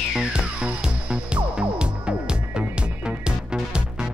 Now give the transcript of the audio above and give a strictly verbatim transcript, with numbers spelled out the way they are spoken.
(no speech)